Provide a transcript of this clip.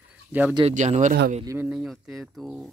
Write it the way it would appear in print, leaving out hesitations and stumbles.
जब ये जानवर हवेली में नहीं होते तो।